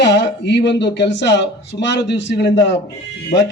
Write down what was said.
ಈ ಒಂದು ಕೆಲಸ ಸುಮಾರು ದಿವಸಗಳಿಂದ ಬಾಕಿ.